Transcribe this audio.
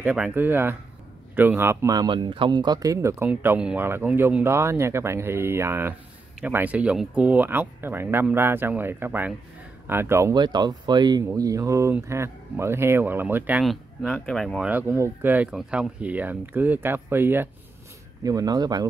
Các bạn cứ trường hợp mà mình không có kiếm được con trùng hoặc là con giun đó nha các bạn, thì các bạn sử dụng cua ốc, các bạn đâm ra xong rồi các bạn trộn với tỏi phi, ngũ vị hương ha, mỡ heo hoặc là mỡ trăn đó, cái bài mồi đó cũng ok. Còn không thì cứ cá phi á, như mình nói các bạn.